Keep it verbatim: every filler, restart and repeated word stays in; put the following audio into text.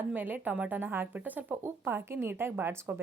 ಆದಮೇಲೆ ಟೊಮೆಟೊನ ಹಾಕಿಬಿಟ್ಟು ಸ್ವಲ್ಪ ಉಪ್ಪು ಹಾಕಿ ನೀಟಾಗಿ ಬಾಡಿಸ್ಕೋಬೇಕು.